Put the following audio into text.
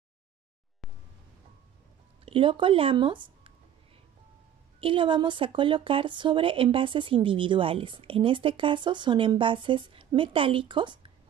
Lo colamos y lo vamos a colocar sobre envases individuales. En este caso son envases metálicos.